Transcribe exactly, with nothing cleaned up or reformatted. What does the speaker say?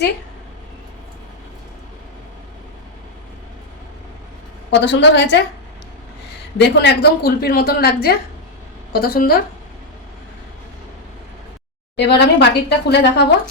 কত সুন্দর হয়েছে দেখুন, একদম কুলপির মতন লাগছে, কত সুন্দর। এবার আমি বাটিটা খুলে দেখাবো।